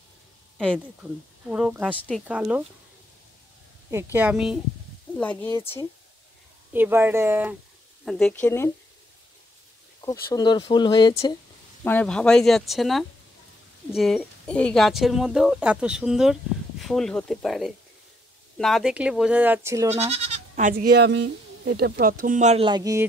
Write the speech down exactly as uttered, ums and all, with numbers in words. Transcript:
এই দেখুন, পুরো গাছটি কালো, একে আমি লাগিয়েছি। এবার দেখে নিন, খুব সুন্দর ফুল হয়েছে। মানে ভাবাই যাচ্ছে না যে এই গাছের মধ্যেও এত সুন্দর ফুল হতে পারে। না দেখলে বোঝা যাচ্ছিল না। আজকে আমি এটা প্রথমবার লাগিয়ে।